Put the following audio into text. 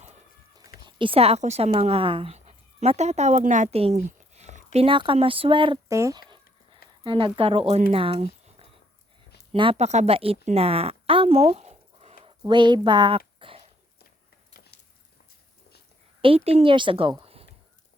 Isa ako sa mga matatawag nating pinakamaswerte na nagkaroon ng napakabait na amo way back 18 years ago.